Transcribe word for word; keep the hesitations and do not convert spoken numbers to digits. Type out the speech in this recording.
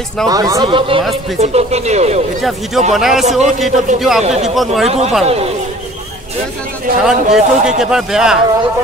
Now busy, much busy. এতিয়া ভিডিঅ' বনাই আছোঁ, কিন্তু ভিডিঅ' আপডেট দিব নোৱাৰিবও পাৰোঁ, কাৰণ নেটৱৰ্ক একেবাৰে বেয়া।